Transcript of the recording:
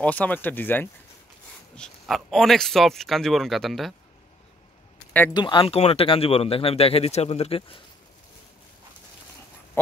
Awesome একটা design আর অনেক soft Kanjivaram কাতানটা, একদম আনকমন একটা কাঞ্জিভরম। দেখেন আমি দেখাই দিচ্ছি আপনাদেরকে।